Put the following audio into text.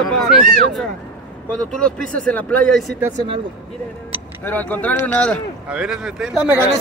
Sí. Cuando tú los pisas en la playa, ahí sí te hacen algo. Pero al contrario, nada. A ver, es Ya me gané.